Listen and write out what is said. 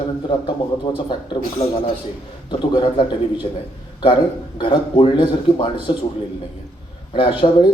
नंतर आता महत्त्वाचा फॅक्टर कुठला झाला असेल तर तो घरातला टेलिव्हिजन आहे, कारण घरात बोलण्यासारखी माणसंच उरलेली नाही आहेत. आणि अशा वेळेस.